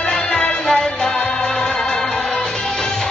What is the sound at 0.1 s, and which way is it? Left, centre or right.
Music, centre.